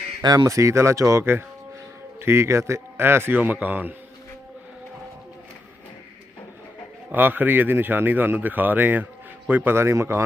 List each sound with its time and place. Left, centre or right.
0.2 s speech: right
0.4 s speech: right
1.2 s speech: right
7.1 s speech: right